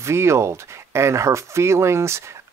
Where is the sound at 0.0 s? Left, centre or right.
Right.